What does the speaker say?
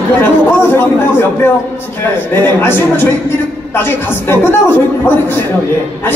그리고 코너 저희끼리 하고 옆에요. 네. 아쉬우면 저희끼리 나중에 가서 네, 끝나고 저희 바로 가시죠. 예.